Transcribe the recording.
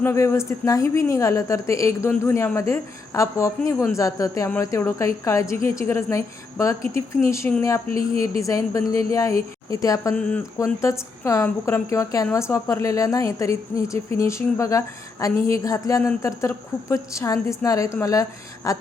व्यवस्थित नाही बी निघालं तर ते एक दोन धुण्यामध्ये आपोआप निघून जातं, त्यामुळे तेवढं काही काळजी घ्यायची गरज नाही. बघा किती फिनिशिंगने आपली ही डिझाईन बनलेली आहे. इथे आपण कोणतंच बुकरम किंवा कॅनव्हास वापरलेला नाही तरी हिची फिनिशिंग बघा आणि हे घातल्यानंतर तर खूपच छान दिसणार आहे तुम्हाला.